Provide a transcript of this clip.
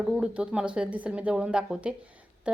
उडतो, तुम्हाला सुद्धा दिसेल, मी जवळून दाखवते. तर.